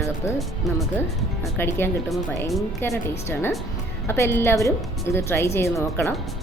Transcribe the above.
അകത്ത് നമുക്ക് കടിക്കാൻ കിട്ടുമ്പോൾ ഭയങ്കര ടേസ്റ്റാണ്. അപ്പോൾ എല്ലാവരും ഇത് ട്രൈ ചെയ്ത് നോക്കണം.